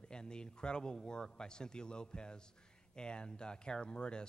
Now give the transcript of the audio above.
And the incredible work by Cynthia Lopez and Kara Mertes.